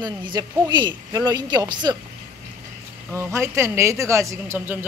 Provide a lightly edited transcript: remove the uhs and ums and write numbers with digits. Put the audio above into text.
이제 포기, 별로 인기 없음. White and red가 지금 점점.